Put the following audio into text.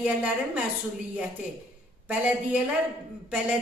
Bələdiyyələrin məsuliyyəti. Bələdiyyələr.